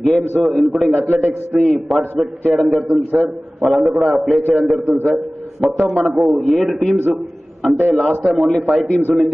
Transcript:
Games including athletics ని participate చేయడం జరుగుతుంది సార్. వాళ్ళందరూ కూడా ప్లే చేయడం జరుగుతుంది సార్. మొత్తం మనకు 7 టీమ్స్, అంటే last time only 5 teams ఉండింది.